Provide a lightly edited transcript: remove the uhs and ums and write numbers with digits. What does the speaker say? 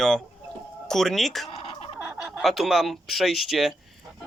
Kurnik, a tu mam przejście.